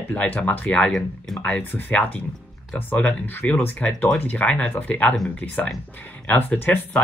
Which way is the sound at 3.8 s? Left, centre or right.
Centre.